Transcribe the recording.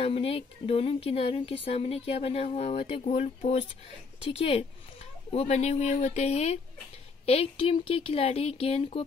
सामने, दोनों किनारों के सामने क्या बना हुआ होता है? गोल पोस्ट, ठीक है, वो बने हुए होते हैं। एक टीम के खिलाड़ी गेंद को।